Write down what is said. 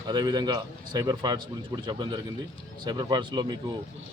అదేవిధంగా cyber frauds గురించి కూడా చెప్పడం జరిగింది. సైబర్ ఫ్రాడ్స్లో మీకు